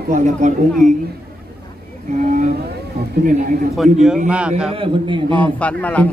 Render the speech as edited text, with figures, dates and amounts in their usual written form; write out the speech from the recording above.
ก่อนอย่ากอดองค์อิง ครับขอบคุณหลายๆครับ คนเยอะมากครับ คุณแม่ หอบฝันมาหลัง